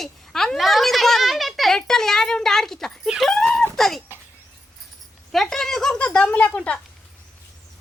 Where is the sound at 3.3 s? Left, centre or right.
Centre.